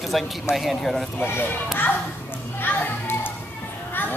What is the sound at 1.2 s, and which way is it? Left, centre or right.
Speech, left.